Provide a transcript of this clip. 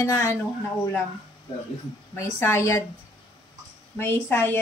Na ano, na ulam. May sayad. May sayad.